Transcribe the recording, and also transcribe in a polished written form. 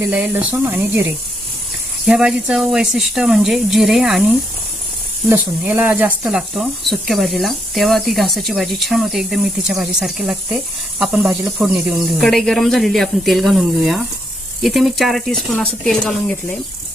आहे लसूण आणि जिरे. ह्या भाजीचं वैशिष्ट्य म्हणजे जिरे आणि लसूण याला जास्त लागतो सुक्या भाजीला, तेव्हा ती घासाची भाजी छान होते, एकदम मेथीच्या भाजीसारखी लागते. आपण भाजीला फोडणी देऊन घेऊ. कढई गरम झालेली, आपण तेल घालून घेऊया. इथे मी 4 टीस्पून असं तेल घालून घेतलंय.